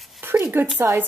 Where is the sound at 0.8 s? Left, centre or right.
Right.